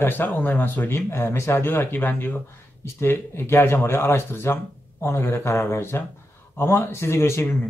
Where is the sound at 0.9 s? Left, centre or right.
Left.